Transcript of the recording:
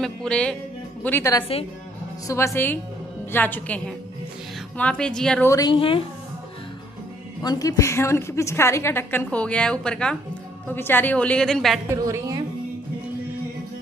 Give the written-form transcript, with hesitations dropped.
में पूरे बुरी तरह से सुबह से ही जा चुके हैं। वहाँ पे जिया रो रही हैं, उनकी पिचकारी का ढक्कन खो गया है ऊपर का, तो बेचारी होली के दिन बैठ के रो रही हैं।